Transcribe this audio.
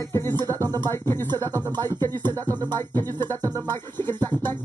Can you say that on the mic? Can you say that on the mic? Can you say that on the mic? Can you say that on the mic? Tac, tac.